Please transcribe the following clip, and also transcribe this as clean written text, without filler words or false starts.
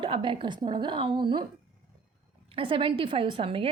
ಅಬ್ಯಾಕಸ್ನೊಳಗೆ ಅವನು 75 ಸಮ್ಮಿಗೆ.